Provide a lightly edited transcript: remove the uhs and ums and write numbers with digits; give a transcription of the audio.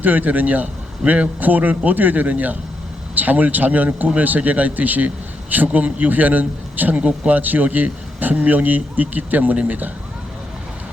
믿어야 되느냐? 왜 구원을 얻어야 되느냐? 잠을 자면 꿈의 세계가 있듯이 죽음 이후에는 천국과 지옥이 분명히 있기 때문입니다.